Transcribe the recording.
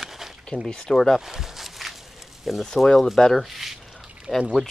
can be stored up in the soil, the better. And wood